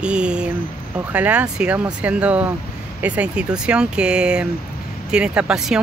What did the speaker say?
Y ojalá sigamos siendo esa institución que tiene esta pasión.